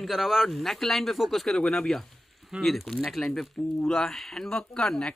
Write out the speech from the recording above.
करा हुआ है। और नेक लाइन पे फोकस करोगे ना भैया, ये देखो नेक लाइन पे पूरा हैंडवर्क का नेक।